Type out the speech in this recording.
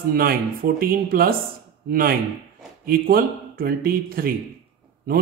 9, 14 plus 9 equal 23. No.